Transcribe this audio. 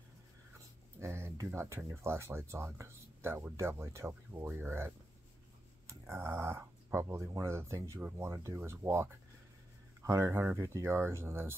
And do not turn your flashlights on, because that would definitely tell people where you're at. Probably one of the things you would want to do is walk 100, 150 yards and then